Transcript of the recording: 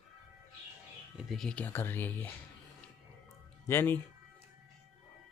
ये देखिए क्या कर रही है ये जेनी।